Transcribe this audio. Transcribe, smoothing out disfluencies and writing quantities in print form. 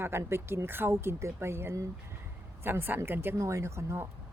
ากันไปกินข้าวกินเตอไปอัน สังสรรค์กันจักหน่อยเนาะค่ะเนาะ